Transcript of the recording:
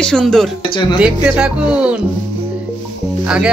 সুন্দর, দেখতে থাকুন। আগে।